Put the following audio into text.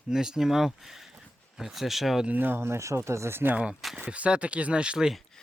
Не знімав. Це ще одного знайшов та засняв вам. І все-таки знайшли.